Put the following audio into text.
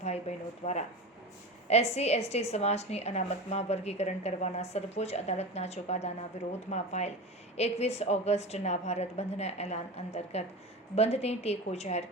ભાઈ બહેનો દ્વારા એસસી એસટી સમાજની અનામતમાં વર્ગીકરણ કરવાના સર્વોચ્ચ અદાલતના ચુકાદાના વિરોધમાં અપાયેલ 21 ઓગસ્ટના ભારત બંધના એલાન અંતર્ગત બંધને ટેકો જાહેર.